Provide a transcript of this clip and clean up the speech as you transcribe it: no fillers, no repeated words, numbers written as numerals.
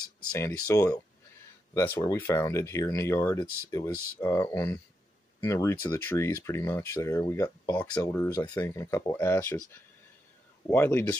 Sandy soil. That's where we found it here in the yard. It was in the roots of the trees pretty much there. We got box elders, I think, and a couple ashes. Widely